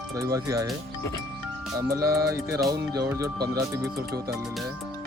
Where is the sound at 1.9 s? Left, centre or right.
Centre.